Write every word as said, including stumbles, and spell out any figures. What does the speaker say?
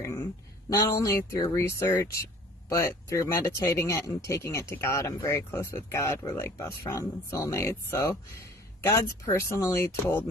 Not only through research, but through meditating it and taking it to God. I'm very close with God. We're like best friends and soulmates. So God's personally told